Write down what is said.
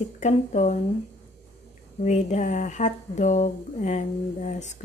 Canton with a hot dog and.